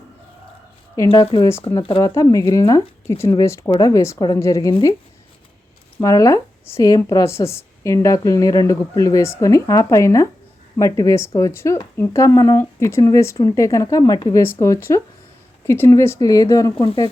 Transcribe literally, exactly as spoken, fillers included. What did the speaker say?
ఎండాకులు వేసుకున్న తర్వాత మిగిలిన కిచెన్ వేస్ట్ కూడా వేసుకోవడం జరిగింది. మరలా సేమ్ ప్రాసెస్, ఎండాకుల్ని రెండు గుప్పులు వేసుకొని ఆ పైన మట్టి వేసుకోవచ్చు. ఇంకా మనం కిచెన్ వేస్ట్ ఉంటే కనుక మట్టి వేసుకోవచ్చు. కిచెన్ వేస్ట్ లేదు అనుకుంటే.